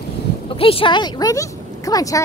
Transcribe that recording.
Okay, Charlotte, ready? Come on, Charlotte.